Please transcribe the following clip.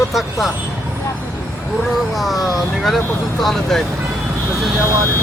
थकता पूर्ण निघाल्यापासून चालत आहेत. तसेच या वारी.